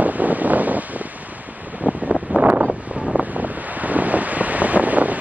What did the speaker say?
(no speech)